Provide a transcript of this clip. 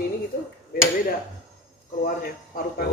Ini gitu beda-beda keluarnya parutan.